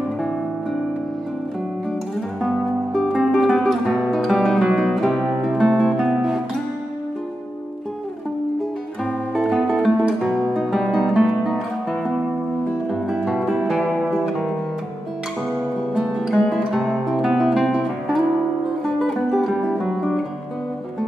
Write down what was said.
(no speech)